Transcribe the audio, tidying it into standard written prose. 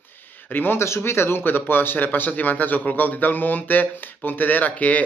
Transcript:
Rimonta subita dunque dopo essere passato in vantaggio col gol di Dalmonte, Pontedera che